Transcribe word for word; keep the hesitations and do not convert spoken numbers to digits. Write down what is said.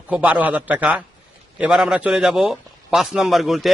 লক্ষ বারো হাজার টাকা। এবার আমরা চলে যাব পাঁচ নম্বর গরুতে।